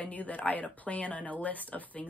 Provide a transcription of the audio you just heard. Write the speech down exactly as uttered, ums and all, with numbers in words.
I knew that I had a plan and a list of things.